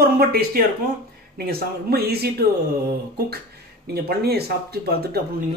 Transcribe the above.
ரொம்ப டேஸ்டியாக இருக்கும். நீங்கள் ரொம்ப easy to cook. நீங்கள் பண்ணி சாப்பிட்டு பார்த்துட்டு அப்புறம் நீங்கள்.